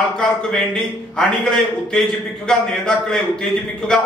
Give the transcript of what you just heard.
ആൾക്കാർക്ക് വേണ്ടി അണികളെ ഉത്തേജിപ്പിക്കുക, നേതാക്കളെ ഉത്തേജിപ്പിക്കുക.